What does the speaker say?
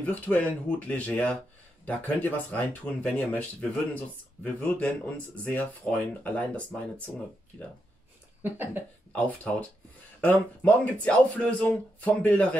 Virtuellen Hut leger. Da könnt ihr was reintun, wenn ihr möchtet. Wir würden uns sehr freuen. Allein, dass meine Zunge wieder auftaut. Morgen gibt es die Auflösung vom Bilderrennen.